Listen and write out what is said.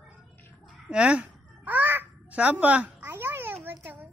Eh? Siapa? Ayo yang betul.